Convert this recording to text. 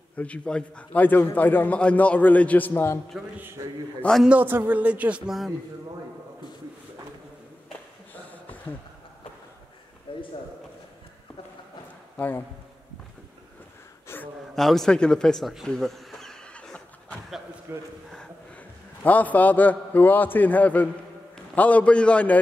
I'm not a religious man. Do you want me to show you how? I'm not a religious man. Hang on. I was taking the piss actually, but... That was good. Our Father, who art in heaven, hallowed be thy name.